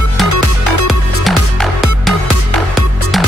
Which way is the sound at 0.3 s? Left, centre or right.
Left.